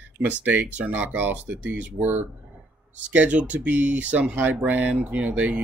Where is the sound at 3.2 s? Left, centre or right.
Right.